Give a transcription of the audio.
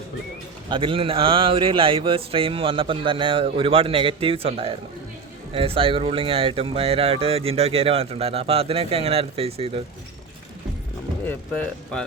അതിൽ നിന്ന് ആ ഒരു ലൈവ് സ്ട്രീം വന്നപ്പം തന്നെ ഒരുപാട് നെഗറ്റീവ്സ് ഉണ്ടായിരുന്നു. സൈബർ ബുള്ളിങ് ആയിട്ടും ഭയങ്കരമായിട്ട് ജിന്റോയ്ക്കെതിരെ വന്നിട്ടുണ്ടായിരുന്നു. അപ്പോൾ അതിനൊക്കെ എങ്ങനെയായിരുന്നു ഫേസ് ചെയ്തത്? നമുക്ക് എപ്പോൾ.